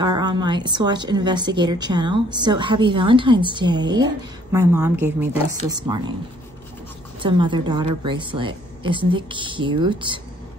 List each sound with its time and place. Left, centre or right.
0.0 s a woman's voice: centre
7.2 s a woman's voice: centre